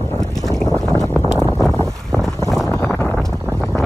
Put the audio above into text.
(no speech)